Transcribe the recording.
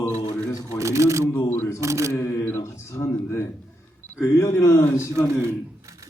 해서 거의 1년 정도를 선재랑 같이 살았는데 그 1년이라는 시간을